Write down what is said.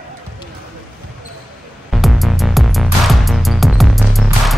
(no speech)